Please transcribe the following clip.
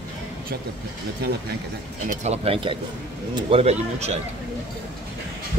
Chocolate Nutella pancake. A Nutella pancake. What about your milkshake?